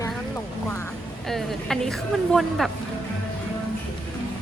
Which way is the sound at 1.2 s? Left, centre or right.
Centre.